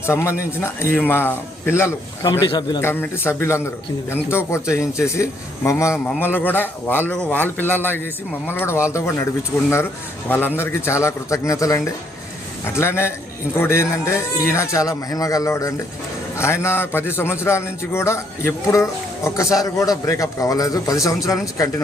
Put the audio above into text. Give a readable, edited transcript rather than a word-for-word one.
సంబంధించిన ఈ మా పిల్లలు కమిటీ సభ్యులందరూ ఎంతో ప్రోత్సహించేసి మమ్మల్ని కూడా వాళ్ళ పిల్లల్లాగా చేసి మమ్మల్ని కూడా వాళ్ళతో కూడా నడిపించుకుంటున్నారు. వాళ్ళందరికీ చాలా కృతజ్ఞతలండి. అట్లానే ఇంకోటి ఏంటంటే ఈయన చాలా మహిమ గలవాడు అండి. ఆయన 10 సంవత్సరాల నుంచి కూడా ఎప్పుడు ఒక్కసారి కూడా బ్రేకప్ కావలేదు. 10 సంవత్సరాల నుంచి కంటిన్యూ.